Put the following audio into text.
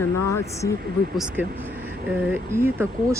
На ці випуски. І також.